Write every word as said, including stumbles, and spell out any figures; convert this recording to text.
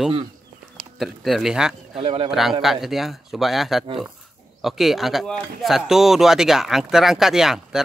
Ter terlihat, terangkat dia. Coba ya, satu. Okey, angkat. Satu, dua, tiga. Ang terangkat yang. Ter